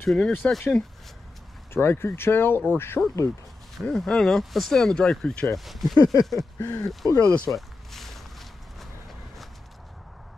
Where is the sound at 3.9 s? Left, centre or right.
Centre.